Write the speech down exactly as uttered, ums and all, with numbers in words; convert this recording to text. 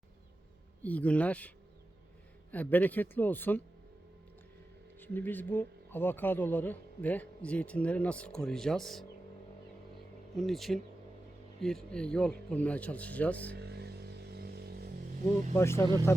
İyi günler. E, bereketli olsun. Şimdi biz bu avokadoları ve zeytinleri nasıl koruyacağız? Bunun için bir e, yol bulmaya çalışacağız. Bu başlarda tabii.